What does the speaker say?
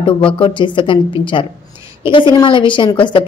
Work out చేస్తూ కనిపించారు. ఇక సినిమాల విషయానికి వస్తే.